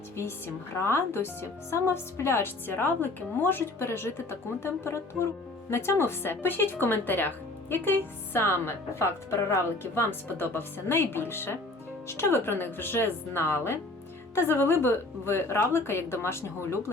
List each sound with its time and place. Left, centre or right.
0.2 s speech: left